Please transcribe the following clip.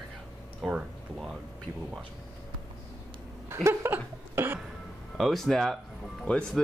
Or vlog people who watch me. Oh snap. What's